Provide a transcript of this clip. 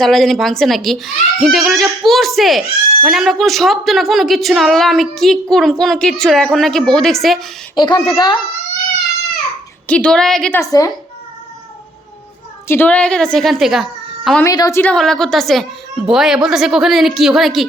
আল্লাহ জানি ভাঙছে নাকি, কিন্তু এগুলো যে পড়ছে মানে আমরা কোনো শব্দ না, কোনো কিচ্ছু না। আল্লাহ আমি কি করুম, কোনো কিচ্ছু না। এখন নাকি বউ দেখছে এখান থেকে কি দৌড়ায় গেতাছে, কি দৌড়ায় গেতাছে এখান থেকে। আমার মেয়েটাও চিল্লাপাল্লা করতেছে ভয়ে, বলতেছে ওখানে জানি কি, ওখানে কি।